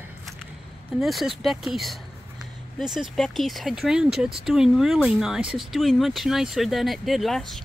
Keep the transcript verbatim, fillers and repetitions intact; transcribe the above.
And this is Becky's. This is Becky's hydrangea. It's doing really nice. It's doing much nicer than it did last